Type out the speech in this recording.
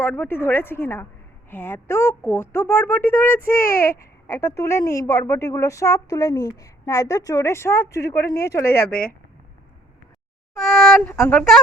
বরবটি ধরেছে কিনা? হ্যাঁ তো কত বরবটি ধরেছে। একটা তুলে নিই, বরবটিগুলো সব তুলে নিই, নয়তো চোরে সব চুরি করে নিয়ে চলে যাবে। আঙ্কল।